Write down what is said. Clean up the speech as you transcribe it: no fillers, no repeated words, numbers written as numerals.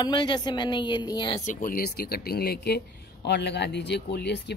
Normal जैसे मैंने ये लिए हैं, ऐसे कोलियस की कटिंग लेके और लगा दीजिए। कोलियस की